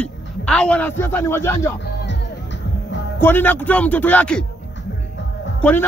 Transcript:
Hao wanasiasa ni wajanja. Kwa nini hakutoa mtoto yake? Kwa nini?